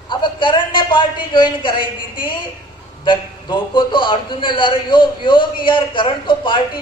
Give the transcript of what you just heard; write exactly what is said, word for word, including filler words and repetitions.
अब करण ने party join कराई दी थी। धोखो तो अर्जुन ने लारे यो यो कि यार करण तो पार्टी।